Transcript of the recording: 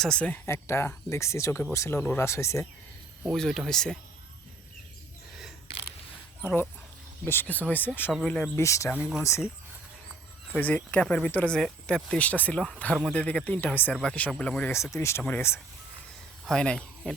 আছে একটা দেখছি চোখে পড়ছিল, লোরাস হয়েছে, ওই যে ওইটা হয়েছে, আরও বেশ কিছু হয়েছে, সব মিলে 20টা আমি গুনছি। তো ওই যে ক্যাপের ভিতরে যে 33টা ছিল তার মধ্যে দিকে 3টা হয়েছে, আর বাকি সবগুলো মরে গেছে, 30টা মরে গেছে, হয় নাই।